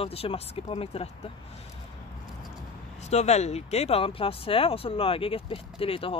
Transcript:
Vidt ikke maske på meg til dette. Så da velger jeg bare en plass her, og så lager jeg et bitte lite hull.